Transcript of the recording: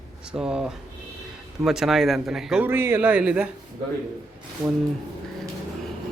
So ತುಂಬ ಚೆನ್ನಾಗಿದೆ ಅಂತಲೇ. ಗೌರಿ ಎಲ್ಲ ಎಲ್ಲಿದೆ? ಗೌರಿ. ಒಂದು.